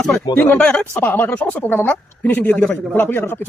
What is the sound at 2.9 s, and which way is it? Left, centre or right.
Speech, left.